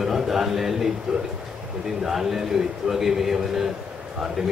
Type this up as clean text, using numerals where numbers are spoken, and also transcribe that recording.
දාන් ලෑල්ල ඉත්තු වගේ. ඉතින් දාන් ලෑල්ල ඉත්තු වගේ මෙහෙවන.